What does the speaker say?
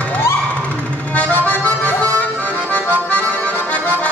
(no speech)